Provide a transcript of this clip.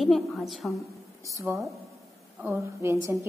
में आज हम स्वर और व्यंजन के।